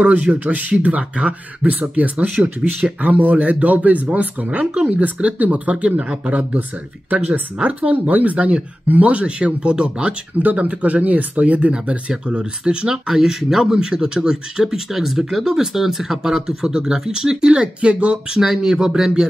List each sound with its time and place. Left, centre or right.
0.0 s speech: right
10.3 s speech: right
12.8 s speech: centre; by 18.2 s right
18.3 s speech: centre